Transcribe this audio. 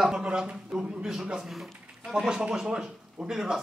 Аккуратно. Убей жука Смита. Побольше, побольше, побольше. Убили раз.